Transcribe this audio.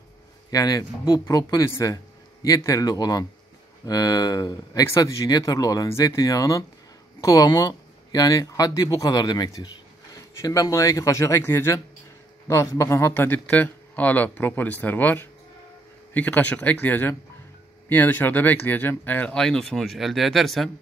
Yani bu propolise yeterli olan, eksat için yeterli olan zeytinyağının kıvamı, yani haddi bu kadar demektir. Şimdi ben buna 2 kaşık ekleyeceğim. Bakın hatta dipte hala propolisler var. 2 kaşık ekleyeceğim. Yine dışarıda bekleyeceğim. Eğer aynı sonuç elde edersem.